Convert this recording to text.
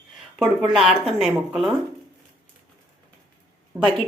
పొడి పొడి ఆడుతున్నాయి ముక్కలు. బకెట్.